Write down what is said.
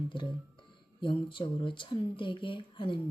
들은 영적으로 참되게 하는.